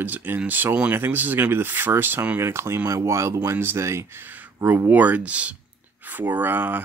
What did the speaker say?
In so long. I think this is going to be the first time I'm going to claim my Wild Wednesday rewards for